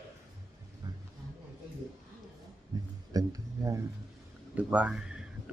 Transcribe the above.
Tầng thứ ba.